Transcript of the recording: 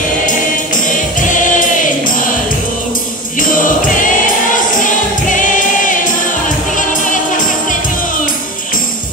Siempre. Dígale una vez más al Señor.